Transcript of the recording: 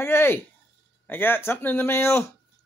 Okay, I got something in the mail.